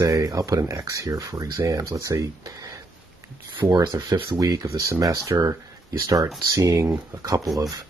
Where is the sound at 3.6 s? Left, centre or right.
Right.